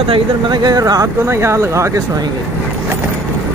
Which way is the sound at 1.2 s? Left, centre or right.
Right.